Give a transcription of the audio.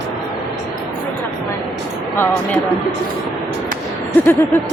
May Trackman. Oo, meron.